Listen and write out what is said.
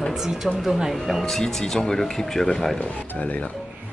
始終都係。由始至終佢都 keep 住一個態度，就係你啦。